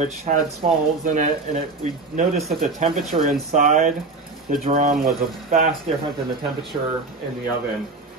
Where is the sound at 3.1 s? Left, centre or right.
Right.